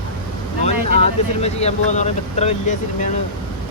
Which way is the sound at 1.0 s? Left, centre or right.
Centre.